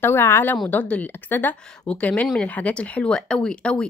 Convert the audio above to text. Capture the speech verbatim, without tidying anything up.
على مضاد للاكسده، وكمان من الحاجات الحلوة قوي قوي.